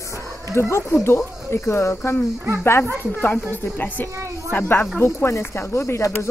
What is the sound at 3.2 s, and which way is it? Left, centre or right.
Speech, left.